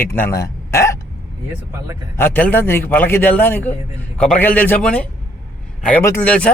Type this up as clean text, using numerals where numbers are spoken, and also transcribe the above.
నాన్న? యేసు పల్లక. తెలుదా నీకు? పల్లకి తెలుదా నీకు? కొబ్బరికాయలు తెలుసా? పోనీ అగరబత్తులు తెలుసా?